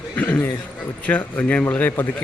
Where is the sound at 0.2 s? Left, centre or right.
Left.